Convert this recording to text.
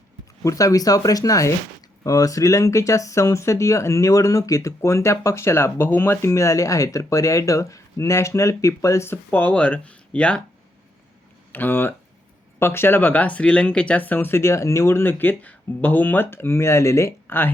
पुढचा 20वा प्रश्न आहे, श्रीलंकेच्या संसदीय निवडणुकीत कोणत्या पक्षाला बहुमत मिळाले आहे? तर पर्याय ड, national people's power या पक्षाला बघा श्रीलंकेच्या संसदीय निवडणुकीत बहुमत मिळालेले आहे.